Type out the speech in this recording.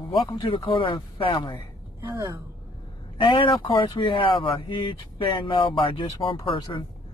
Welcome to the Coda and Family. Hello. And of course, we have a huge fan mail by just one person.